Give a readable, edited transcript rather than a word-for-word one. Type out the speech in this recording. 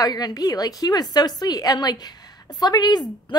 You're gonna be. Like, he was so sweet. And like, celebrities,